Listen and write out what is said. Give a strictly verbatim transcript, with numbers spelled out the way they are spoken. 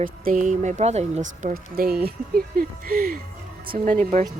Birthday, my brother-in-law's birthday. Too many birthdays.